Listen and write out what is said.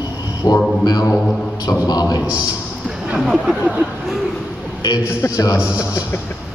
Hormel tamales. It's just.